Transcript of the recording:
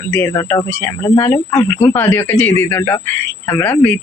ഇതായിരുന്നു കേട്ടോ. പക്ഷെ നമ്മളെന്നാലും അവർക്കും ആദ്യമൊക്കെ ചെയ്തിരുന്നു കേട്ടോ. നമ്മളെ.